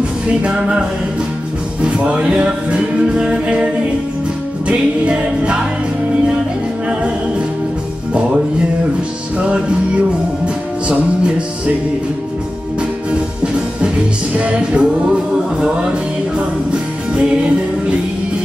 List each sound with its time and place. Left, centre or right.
0.3 s music: right
9.4 s music: right
13.1 s music: right
16.3 s music: right